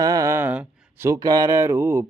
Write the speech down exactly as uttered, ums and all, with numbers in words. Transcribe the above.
సుకర రూప.